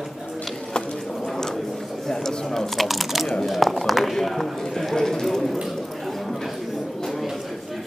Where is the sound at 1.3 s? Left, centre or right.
Centre.